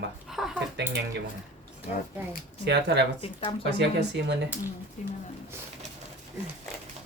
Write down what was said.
บ่เฮ็ดแต่งยังอยู่บ่ เสียใจ เสียเท่าไหร่ ติงตำ ก็เสียแค่40,000เนี่ย 40,000